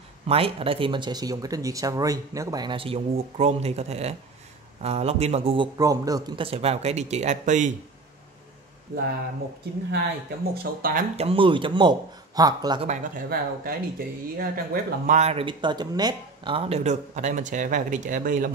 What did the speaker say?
Máy. Ở đây thì mình sẽ sử dụng cái trình duyệt Safari. Nếu các bạn nào sử dụng Google Chrome thì có thể login bằng Google Chrome được. Chúng ta sẽ vào cái địa chỉ IP là 192.168.10.1, hoặc là các bạn có thể vào cái địa chỉ trang web là myrepeater.net, đó đều được. Ở đây mình sẽ vào cái địa chỉ IP là.